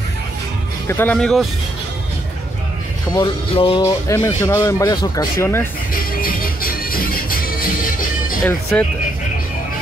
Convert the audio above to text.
¿Qué tal, amigos? Como lo he mencionado en varias ocasiones, el set.